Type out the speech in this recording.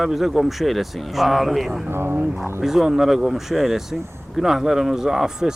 Bize komşu eylesin inşallah. Amin. Bizi onlara komşu eylesin. Günahlarımızı affetsin.